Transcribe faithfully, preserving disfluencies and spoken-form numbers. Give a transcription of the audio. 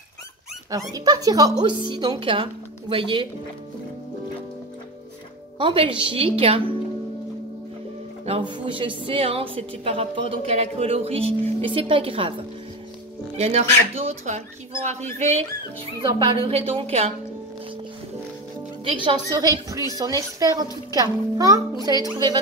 Alors, il partira aussi, donc, hein, vous voyez, en Belgique. Alors, vous, je sais, hein, c'était par rapport donc à la colorie, mais c'est pas grave. Il y en aura d'autres qui vont arriver. Je vous en parlerai donc, hein, dès que j'en saurai plus. On espère en tout cas. Hein, vous allez trouver votre